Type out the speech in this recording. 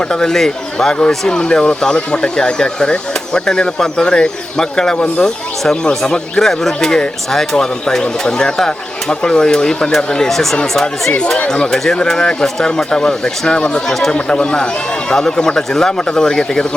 ಮಟ್ಟದಲ್ಲಿ ಭಾಗವಹಿಸಿ ಮುಂದೆ ಅವರು ತಾಲೂಕು ಮಟ್ಟಕ್ಕೆ ಆಯ್ಕೆ ಆಗ್ತಾರೆ. ಒಟ್ಟಿನಲ್ಲಿ ಏನಪ್ಪ ಅಂತಂದರೆ, ಮಕ್ಕಳ ಒಂದು ಸಮಗ್ರ ಅಭಿವೃದ್ಧಿಗೆ ಸಹಾಯಕವಾದಂಥ ಈ ಒಂದು ಪಂದ್ಯಾಟ. ಮಕ್ಕಳು ಈ ಪಂದ್ಯಾಟದಲ್ಲಿ ಯಶಸ್ಸನ್ನು ಸಾಧಿಸಿ ನಮ್ಮ ಗಜೇಂದ್ರನ ಕ್ಲಸ್ಟರ್ ಮಟ್ಟವ, ದಕ್ಷಿಣ ಒಂದು ಕ್ಲಸ್ಟರ್ ಮಟ್ಟವನ್ನು ತಾಲೂಕು ಮಟ್ಟ, ಜಿಲ್ಲಾ ಮಟ್ಟದವರೆಗೆ ತೆಗೆದುಕೊಂಡು.